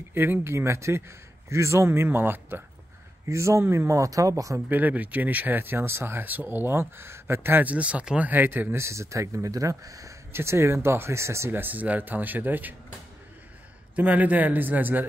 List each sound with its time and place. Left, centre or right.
0.1 s speech: right
4.6 s speech: right
7.7 s speech: centre
8.3 s speech: right
8.8 s speech: right
10.3 s speech: right
13.9 s speech: centre